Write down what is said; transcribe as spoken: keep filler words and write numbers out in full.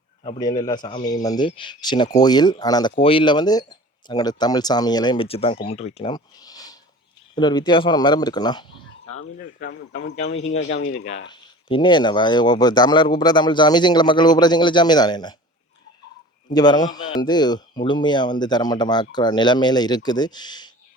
அப்படின்னு எல்லா சாமியும் வந்து சின்ன கோயில். ஆனால் அந்த கோயிலில் வந்து தங்களோட தமிழ் சாமிகளையும் வச்சு தான் கும்பிட்டுருக்கணும். இதில் ஒரு வித்தியாசமான மரம் இருக்குண்ணா. சாமியில தமிழ் தமிழ் சாமி, சிங்கள சாமி இருக்கா? பின்ன என்ன, வ- ஒ- தமிழர் கூப்பிட்ற தமிழ் சாமி, சிங்கள மக்கள் கூப்பிட்ற சிங்கள சாமி தானே. என்ன இங்கே பாருங்க, வந்து முழுமையாக வந்து தரமட்டமாக்குற நிலைமையில இருக்குது.